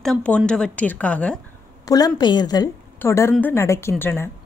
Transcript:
போன்றவற்றிற்காக புலம்பெயர்தல் தொடர்ந்து நடக்கின்றன.